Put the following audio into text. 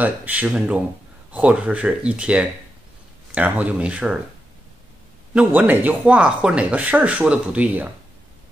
10分钟，或者说是一天，然后就没事儿了。那我哪句话或哪个事儿说的不对呀？